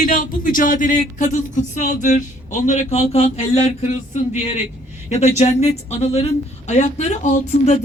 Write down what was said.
Bu mücadele kadın kutsaldır, onlara kalkan eller kırılsın diyerek ya da cennet anaların ayakları altındadır.